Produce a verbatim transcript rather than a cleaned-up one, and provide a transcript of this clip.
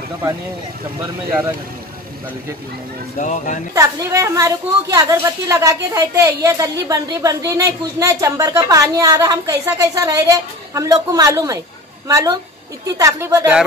का पानी चंबर में जा रहा है घर में, नल के पीने में। दवाखाने। तकलीफ है हमारे को कि अगरबत्ती लगा के रहते हैं। ये गली बन रही बन रही नहीं, कुछ नहीं, चंबर का पानी आ रहा, हम कैसा कैसा रह रहे हम लोग को मालूम है, मालूम इतनी तकलीफ है।